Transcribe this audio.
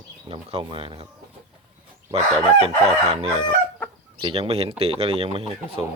นำเข้ามานะครับ ว่าจะเอามาเป็นพ่อพันธุ์นี่แหละครับ แต่ยังไม่เห็นเตะก็เลยยังไม่ให้ผสม